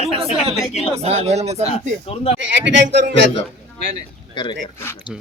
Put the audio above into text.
At a time करून घ्यायचं. कर रे, कर.